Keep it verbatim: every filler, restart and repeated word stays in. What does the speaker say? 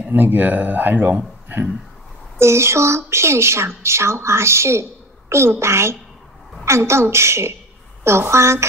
那个韩荣，嗯。直说片赏韶华事，鬓白暗动齿，有花。